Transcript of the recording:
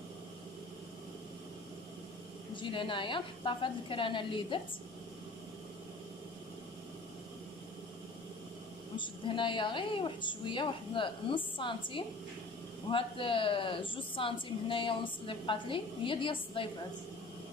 نجي لهنايا نحطها في هاد الكرانه اللي درت، ونشد هنايا غير واحد شوية، واحد نص سنتيم، وهاد 2 سنتيم هنايا ونص اللي بقات لي هي ديال الصديفات.